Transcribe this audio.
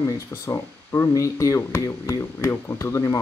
Pessoal, por mim, eu, conteúdo animal.